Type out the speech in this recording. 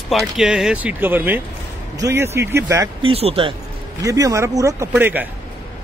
Part क्या है seat cover में, जो ये सीट की बैक पीस होता है ये भी हमारा पूरा कपड़े का है।